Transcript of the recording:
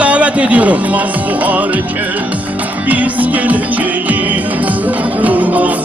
Davet ediyorum. Durmaz bu hareket, biz geleceğiz. Durmaz.